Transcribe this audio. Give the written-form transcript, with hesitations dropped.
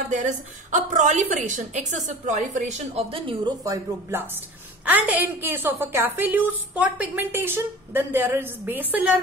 There is a proliferation, excessive proliferation of the neurofibroblast. And in case of a cafe spot pigmentation, then there is basilar